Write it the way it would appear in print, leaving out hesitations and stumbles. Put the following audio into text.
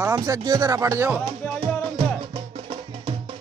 आराम से अग्गे तो रपट जाओ। आराम से आइए, आराम से।